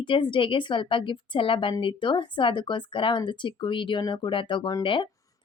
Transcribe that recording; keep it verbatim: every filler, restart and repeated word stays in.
Teachers ಡೇಗೆ ಸ್ವಲ್ಪ gifts ಎಲ್ಲ ಬಂದಿತ್ತು. ಸೊ ಅದಕ್ಕೋಸ್ಕರ ಒಂದು ಚಿಕ್ಕ ವೀಡಿಯೋನೂ ಕೂಡ ತಗೊಂಡೆ.